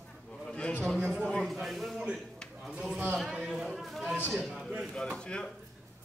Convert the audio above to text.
Ia saunia foi le tofa le paia o Ekalesia. Ekalesia.